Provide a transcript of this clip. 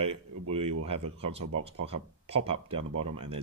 We will have a console box pop up down the bottom, and there's